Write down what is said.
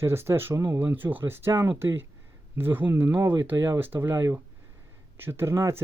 Через те, що, ну, ланцюг розтягнутий, двигун не новий, то я виставляю 14.